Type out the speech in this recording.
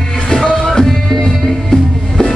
Corre.